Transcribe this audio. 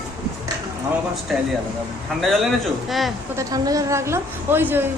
আমার আবার স্টাইলই আলাদা। ঠান্ডা জল এনেছো? হ্যাঁ, কোথায় ঠান্ডা জল রাখলাম, ওই যে।